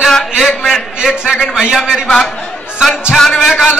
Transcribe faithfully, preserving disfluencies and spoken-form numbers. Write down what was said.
एक मिनट, एक सेकंड भैया मेरी बात। सन छियानवे का।